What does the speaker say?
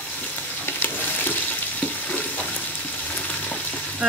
(no speech)